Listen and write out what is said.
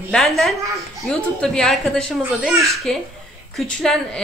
Benden YouTube'da bir arkadaşımıza demiş ki küçülen